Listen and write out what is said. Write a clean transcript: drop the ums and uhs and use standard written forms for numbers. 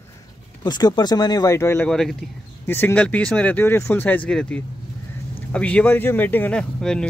उसके ऊपर से मैंने वाइट वाली लगवा रखी थी। ये सिंगल पीस में रहती है और ये फुल साइज़ की रहती है। अब ये वाली जो मेटिंग है ना वेन्यू।